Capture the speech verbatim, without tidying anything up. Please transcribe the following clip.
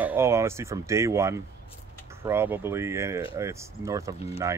All honesty, from day one, probably it's north of nine.